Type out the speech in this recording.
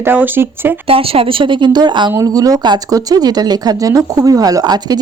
ও শিখছে, তার সাথে সাথে কিন্তু ওর আঙুলগুলো কাজ করছে, যেটা লেখার জন্য খুবই ভালো। আজকে।